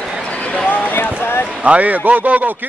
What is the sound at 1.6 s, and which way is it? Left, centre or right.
Speech, right.